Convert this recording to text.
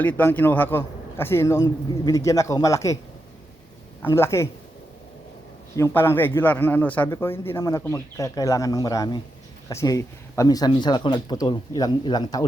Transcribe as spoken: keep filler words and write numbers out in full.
Maliit lang kinuha ko. Kasi noong binigyan ako, malaki. Ang laki. Yung parang regular na ano, sabi ko, hindi naman ako magkakailangan ng marami. Kasi paminsan-minsan ako nagputol, ilang ilang taon.